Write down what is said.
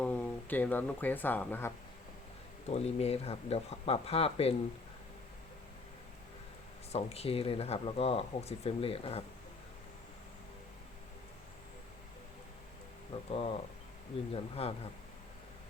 เกม Dragon Quest 3 นะครับ ตัวรีเมคครับ เดี๋ยวปรับภาพเป็น 2K เลยนะครับ แล้วก็ 60 frame rate นะครับ แล้วก็ยืนยันภาพครับ